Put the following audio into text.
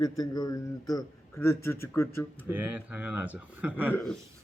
생각입니다. 그래 주실 거죠? 예, 당연하죠.